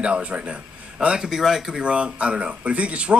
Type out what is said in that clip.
Right now. Now, that could be right, could be wrong. I don't know. But if you think it's wrong,